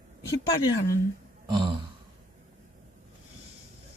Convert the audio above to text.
힙발이 하는. 어.